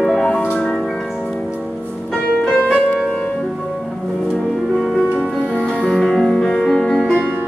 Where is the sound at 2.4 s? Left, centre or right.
Left.